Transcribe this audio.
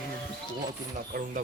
పోతున్నా అక్కడ.